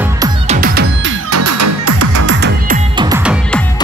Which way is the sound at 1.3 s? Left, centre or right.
Right.